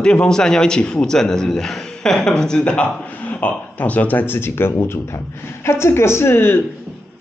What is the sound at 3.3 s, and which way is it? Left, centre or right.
Speech, left.